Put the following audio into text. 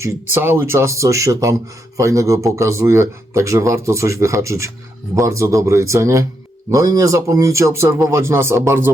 Cały czas coś się tam fajnego pokazuje, także warto coś wyhaczyć w bardzo dobrej cenie. No i nie zapomnijcie obserwować nas, a bardzo